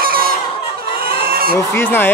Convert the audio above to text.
Eu fiz na